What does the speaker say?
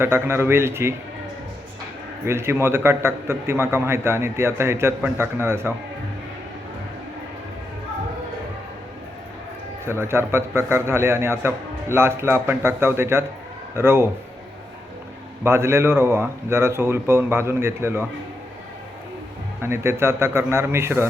टाकणार वेलची. वेलची मोदकात टाकतात ती माका माहीत आहे आणि ती आता ह्याच्यात पण टाकणार असाव. चला, 4-5 प्रकार झाले आणि आता लास्टला आपण टाकताव त्याच्यात रवो, भाजलेलो रवा जरासो हुलपवून भाजून घेतलेलो आणि त्याचं आता करणार मिश्रण.